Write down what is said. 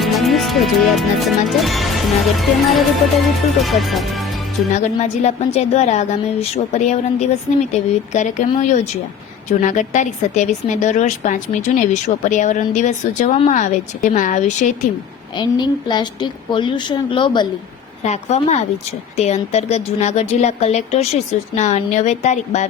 News તો જોઈએ આજના સમાચાર જુનાગઢથી અમારા રિપોર્ટર વિપુલ કક્કડ સાથે. જુનાગઢમાં જિલ્લા પંચાયત દ્વારા આગામી વિશ્વ પર્યાવરણ દિવસ નિમિત્તે વિવિધ કાર્યક્રમો યોજ્યા. જુનાગઢ, તારીખ 27 મે. દર વર્ષ 5મી જૂને વિશ્વ પર્યાવરણ દિવસ ઉજવવામાં આવે છે, જેમાં આ વિષય theme "Ending Plastic Pollution Globally" રાખવામાં આવી છે. તે અંતર્ગત જુનાગઢ જિલ્લા કલેક્ટર શ્રી સૂચના અન્વયે તારીખ 22.